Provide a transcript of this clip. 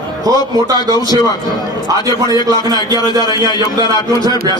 ખૂબ મોટા ગૌસેવક, આજે પણ 1,11,000 અહીંયા યોગદાન આપ્યું છે.